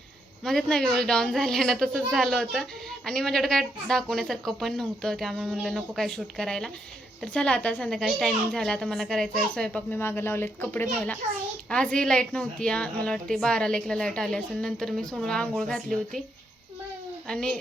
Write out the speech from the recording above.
म्हणजेच ना views down झाले ना, तसंच झालं होतं. आणि माझ्याकडे काय दाखवण्यासारखं पण नव्हतं, त्यामुळे म्हणलं नको काय शूट करायला. तर चला, आता संध्याकाळी टायमिंग झाला, आता मला करायचं आहे स्वयंपाक. मी मागं लावलेत कपडे धुवायला. आजही लाईट नव्हती, मला वाटते 12ला 1ला लाईट आली असेल. नंतर मी सोनूला आंघोळ घातली होती आणि.